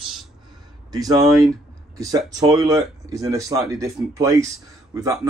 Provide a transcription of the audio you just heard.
Design. Cassette toilet is in a slightly different place with that.